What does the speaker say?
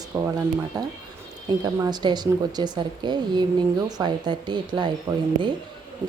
చేసుకోవాలన్నమాట. ఇంకా మా స్టేషన్కి వచ్చేసరికి ఈవినింగ్ 5:30 ఇట్లా అయిపోయింది.